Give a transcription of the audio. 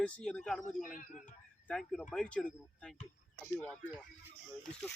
பேசி எனக்கு அனுமதி வழங்கி கொடுங்க. Thank you. நான் பயிற்சி எடுக்கணும். Thank you. அப்படியே வா, அப்படியே வா. டிஸ்கஸ்.